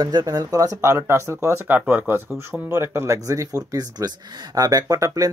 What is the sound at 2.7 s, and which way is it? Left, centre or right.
Speech, right.